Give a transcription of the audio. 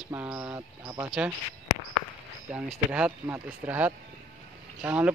Mat apa aja yang istirahat, mat istirahat. Jangan lupa.